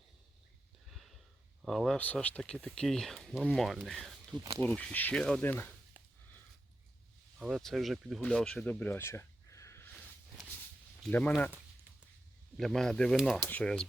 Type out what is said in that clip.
Але все ж таки такий нормальний. Тут поруч іще один. Але це вже підгулявши добряче. Для мене дивина, що я